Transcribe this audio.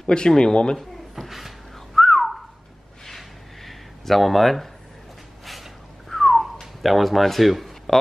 What you mean, woman? Is that one mine? That one's mine too.